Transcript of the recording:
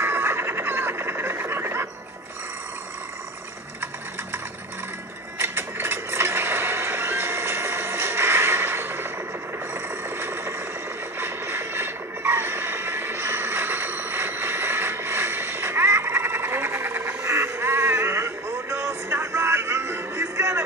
Oh no, Snot Rod! He's gonna.